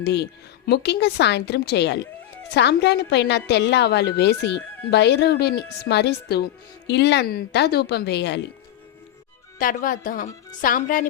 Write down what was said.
ముఖ్యంగా సాయంత్రం చేయాలి. సాంబ్రాణి పైన తెల్ల ఆవాలు వేసి భైరవుడిని స్మరిస్తూ ఇల్లంతా ధూపం వేయాలి. తర్వాత సాంబ్రాణి.